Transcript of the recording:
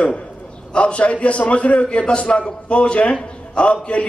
हो, आप शायद ये समझ रहे हो कि 10 लाख फौज हैं आपके लिए।